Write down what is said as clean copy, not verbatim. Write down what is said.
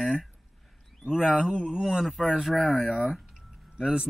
Who won the first round, y'all? Let us